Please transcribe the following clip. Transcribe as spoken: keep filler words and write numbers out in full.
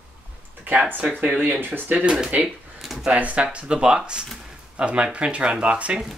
The cats are clearly interested in the tape that I stuck to the box of my printer unboxing.